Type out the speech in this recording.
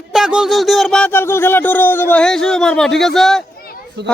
একটা গোল জল দিবার বা তাল গোল খেলা ডোর হয়ে যাবো, সেই হিসেবে মারবা, ঠিক আছে?